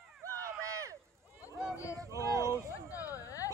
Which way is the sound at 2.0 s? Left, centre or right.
Right.